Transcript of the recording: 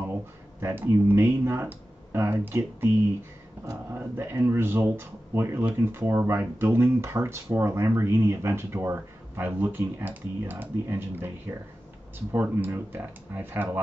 That you may not get the end result, what you're looking for by building parts for a Lamborghini Aventador by looking at the engine bay here. It's important to note that. I've had a lot.